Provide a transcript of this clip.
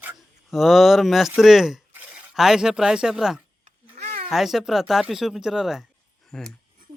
Or మేస్త్రి, hi చెప్పరా, hi చెప్పరా, హాయ్ చెప్పరా, తాపి చూపించరా.